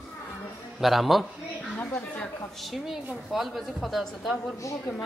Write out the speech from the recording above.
بر حمام؟ نه، بر جا کفشی میگم. خو حال بزی خدا زده بر بگو که ما.